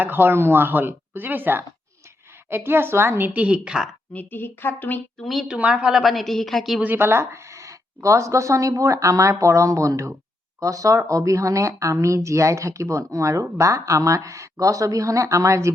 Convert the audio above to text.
ঘৰমুৱা হ'ল। বুজি পাইছা? এতিয়া চোৱা, নীতি শিক্ষা। নীতি শিক্ষাত তুমি তোমাৰ ফালৰ পৰা নীতি শিক্ষা কি বুজি পালা? গছ গছনিবোৰ আমাৰ পৰম বন্ধু। গছৰ অবিহনে আমি জীয়াই থাকিব নোৱাৰোঁ বা আমাৰ গছ অবিহনে আমাৰ জীৱন।